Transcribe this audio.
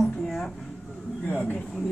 Yeah.